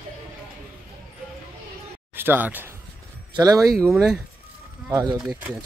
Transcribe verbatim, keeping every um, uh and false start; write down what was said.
Start. चले भाई घूमने, आ जाओ देखते हैं।